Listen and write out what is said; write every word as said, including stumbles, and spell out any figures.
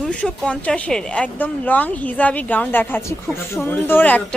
দুশো পঞ্চাশের একদম long hijabi gown দেখাচ্ছি, খুব সুন্দর একটা।